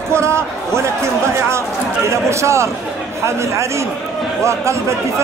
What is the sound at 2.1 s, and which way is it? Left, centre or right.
Speech, right.